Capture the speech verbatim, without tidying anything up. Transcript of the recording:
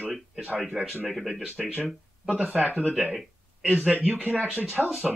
Is how you can actually make a big distinction. But the fact of the day is that you can actually tell someone.